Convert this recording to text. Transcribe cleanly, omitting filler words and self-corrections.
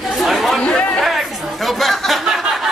I love your pecs. Help.